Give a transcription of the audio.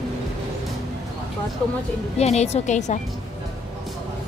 But too much in Yeah, it's okay, sir.